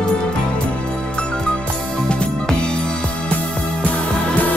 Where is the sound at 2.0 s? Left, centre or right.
Centre.